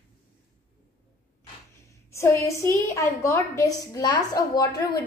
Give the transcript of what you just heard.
So you see, I've got this glass of water with